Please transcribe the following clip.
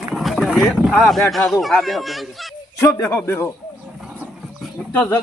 એ આ બેઠા તો. હા, બેહો બેહો. શું બેહો બેહો? તો.